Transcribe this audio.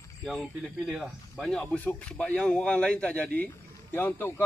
Yang pilih-pilih lah. Banyak busuk sebab yang orang lain tak jadi. Yang untuk.